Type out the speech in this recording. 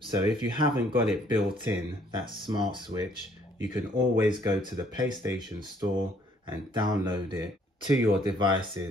So if you haven't got it built in, that SmartSwitch, you can always go to the PlayStation Store and download it to your devices.